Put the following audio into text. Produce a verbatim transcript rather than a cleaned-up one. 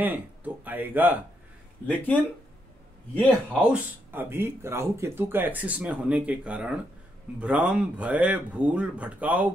तो आएगा, लेकिन ये हाउस अभी राहु केतु का एक्सिस में होने के कारण भ्रम, भय, भूल, भटकाव।